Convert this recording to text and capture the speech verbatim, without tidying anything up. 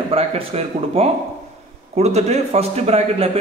Bracket square கொடுப்போம். கொடுத்துட்டு first ப்ராக்கெட்டில்.